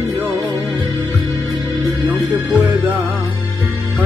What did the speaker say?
Y aunque pueda.